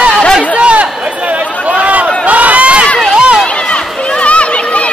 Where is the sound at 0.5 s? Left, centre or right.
Right.